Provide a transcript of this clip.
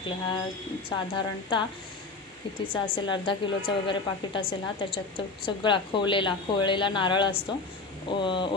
हा साधारणतः कितीचा असेल, अर्धा किलोचा वगैरे पाकिट असेल हा. त्याच्यात तो सगळा खोवलेला नारळ असतो.